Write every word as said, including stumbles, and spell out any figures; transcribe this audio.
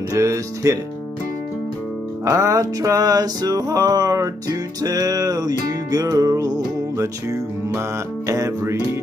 Just hit it. I try so hard to tell you, girl, that you my every.